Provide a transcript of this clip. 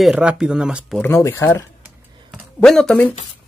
Rápido, nada más por no dejar. Bueno, también.